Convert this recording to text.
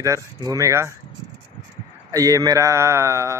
इधर घूमेगा। ये मेरा।